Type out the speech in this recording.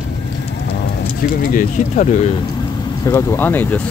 아, 지금 이게 히터를 해가지고 안에 이제.